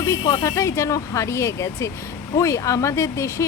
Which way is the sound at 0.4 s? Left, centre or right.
Left.